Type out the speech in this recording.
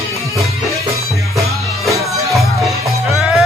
انت عاوزة.